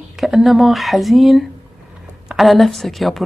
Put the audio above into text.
كأنما حزين على نفسك يا.